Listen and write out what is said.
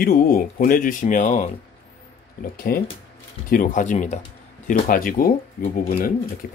뒤로 보내주시면 이렇게 뒤로 가집니다. 뒤로 가지고 이 부분은 이렇게.